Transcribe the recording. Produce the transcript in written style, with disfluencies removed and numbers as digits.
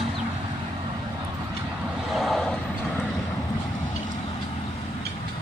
(no speech)